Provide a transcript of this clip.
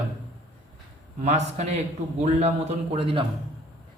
মাঝখানে একটু গোল্লা মতন করে দিলাম।